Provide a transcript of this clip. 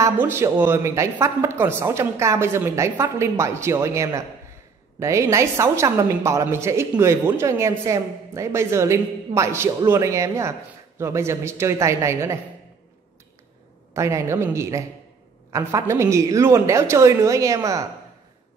4 triệu rồi, mình đánh phát mất còn 600k, bây giờ mình đánh phát lên 7 triệu anh em nè. Đấy, nãy 600 là mình bảo là mình sẽ x10 vốn cho anh em xem. Đấy, bây giờ lên 7 triệu luôn anh em nhá. Rồi bây giờ mình chơi tay này nữa này. Tay này nữa mình nghỉ này. Ăn phát nữa mình nghỉ luôn, đéo chơi nữa anh em à.